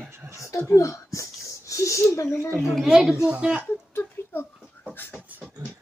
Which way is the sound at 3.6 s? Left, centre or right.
Left.